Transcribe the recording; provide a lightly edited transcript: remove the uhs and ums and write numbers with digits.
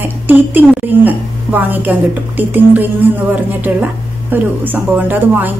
Teething ring വാങ്ങിക്കാൻ കിട്ടും. Teething ring എന്ന് പറഞ്ഞിട്ടുള്ള ഒരു സംഭവമുണ്ട്, അത്.